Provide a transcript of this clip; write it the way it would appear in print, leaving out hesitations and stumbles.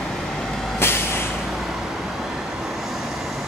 (no speech)